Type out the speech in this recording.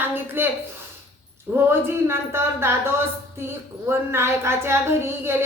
सांगितले. भोजी नंतर दादोस ती वननायकाच्या घरी गेले.